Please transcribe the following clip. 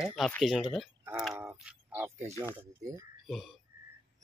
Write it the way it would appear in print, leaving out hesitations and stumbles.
Half KG ఉంటుందా? Half KG ఉంటుంది ఇది.